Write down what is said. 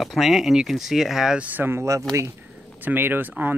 A plant, and you can see it has some lovely tomatoes on.